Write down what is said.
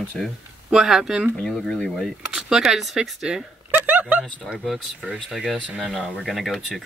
Too. What happened? When you look really white. Look, I just fixed it. We're going to Starbucks first, I guess, and then we're going to go to